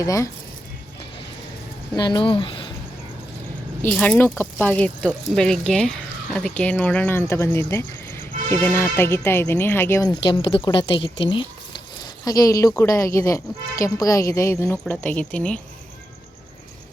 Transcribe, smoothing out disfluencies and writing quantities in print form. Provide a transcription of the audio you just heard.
ಇದೆ. ನಾನು ಈ ಹಣ್ಣು ಕಪ್ಪಾಗಿತ್ತು ಬೆಳಿಗ್ಗೆ, ಅದಕ್ಕೆ ನೋಡೋಣ ಅಂತ ಬಂದಿದ್ದೆ. ಇದನ್ನು ತೆಗಿತಾ ಇದ್ದೀನಿ. ಹಾಗೆ ಒಂದು ಕೆಂಪದು ಕೂಡ ತೆಗಿತೀನಿ. ಹಾಗೆ ಇಲ್ಲೂ ಕೂಡ ಆಗಿದೆ, ಕೆಂಪಗಾಗಿದೆ, ಇದನ್ನು ಕೂಡ ತೆಗಿತೀನಿ.